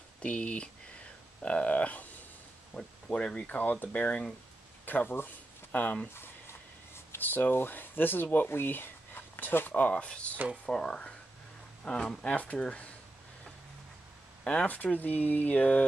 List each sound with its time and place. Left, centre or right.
0.2 s speech: left
2.7 s speech: centre
3.4 s speech: left
4.8 s speech: left
7.2 s speech: left
8.5 s a sound: left
9.8 s speech: left
10.3 s speech: right
10.7 s speech: left
12.4 s speech: left
14.4 s speech: left